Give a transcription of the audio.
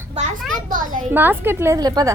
Basket ball. Basket లేదులే, పద.